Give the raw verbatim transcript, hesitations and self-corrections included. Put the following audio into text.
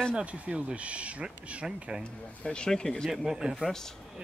Energy field is shri- shrinking. It's shrinking, it's getting more Yeah, but if- compressed.